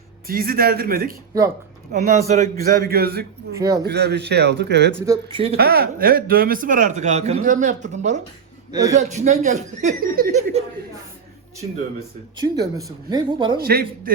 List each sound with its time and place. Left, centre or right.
0.3 s a man's voice: right
3.5 s speech: centre
3.8 s a man's voice: right
4.9 s speech: centre
5.5 s speech: right
8.7 s speech: centre
9.0 s speech: right
12.4 s speech: centre
13.6 s a man's voice: right